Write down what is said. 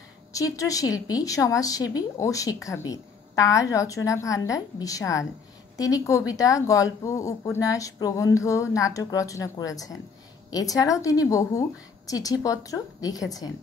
চিত্রশিল্পী, সমাজসেবী ও শিক্ষাবিদ। তার রচনা ভাণ্ডার বিশাল। তিনি কবিতা, গল্প, উপন্যাস, প্রবন্ধ, নাটক রচনা করেছেন। এছাড়াও তিনি বহু চিঠিপত্র লিখেছেন।